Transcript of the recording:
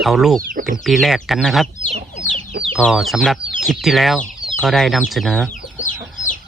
เอาลูกเป็นปีแรกกันนะครับ ก็สำหรับคลิปที่แล้วก็ได้นำเสนอ